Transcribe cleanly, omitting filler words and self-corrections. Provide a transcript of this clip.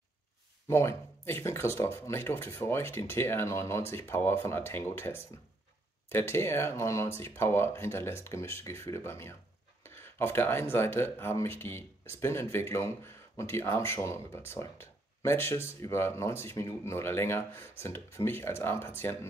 Moin, ich bin Christoph und ich durfte für euch den TR99 Power von Artengo testen. Der TR99 Power hinterlässt gemischte Gefühle bei mir. Auf der einen Seite haben mich die Spin-Entwicklung und die Armschonung überzeugt. Matches über 90 Minuten oder länger sind für mich als Armpatienten